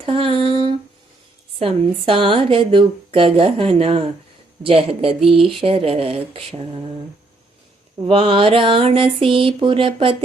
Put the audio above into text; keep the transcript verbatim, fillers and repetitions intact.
ಸಂಸಾರ ದುಃಖ ಗಹನ ಜಗದೀಶ ರಕ್ಷಾ. ವಾರಾಣಸೀಪುರಪತೆ.